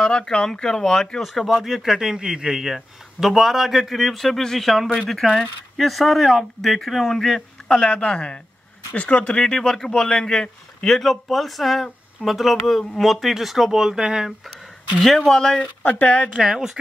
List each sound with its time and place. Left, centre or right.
0.0 s speech: centre
7.6 s speech: centre
9.4 s a man's voice: centre
11.0 s speech: centre
15.2 s a man's voice: centre
15.6 s speech: left
16.4 s speech: centre